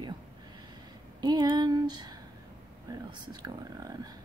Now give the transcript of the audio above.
And what else is going on?